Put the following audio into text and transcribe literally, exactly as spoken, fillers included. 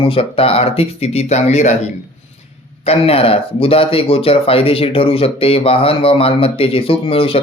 शकता. आर्थिक स्थिती चांगली राहील. कन्या रास, बुधाचे गोचर फायदेशीर ठरू शकते. वाहन व मालमत्तेचे सुख मिळू शकते.